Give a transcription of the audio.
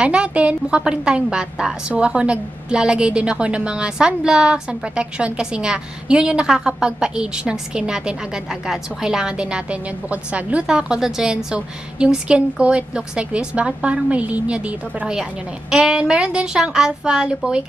Natin, mukha pa rin tayong bata. So, ako naglalagay din ako ng mga sunblock, sun protection, kasi nga, yun yung nakakapagpa-age ng skin natin agad-agad. So, kailangan din natin yun bukod sa gluta, collagen. So, yung skin ko, it looks like this. Bakit parang may linya dito? Pero hayaan nyo na yan. And meron din siyang alpha lipoic.